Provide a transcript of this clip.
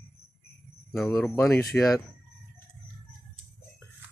No little bunnies yet.